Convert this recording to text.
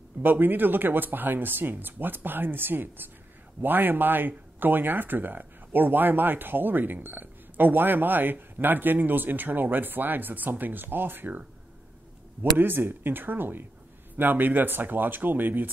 But we need to look at what's behind the scenes. What's behind the scenes? Why am I going after that? Or why am I tolerating that? Or why am I not getting those internal red flags that something is off here? What is it internally? Now, maybe that's psychological. Maybe it's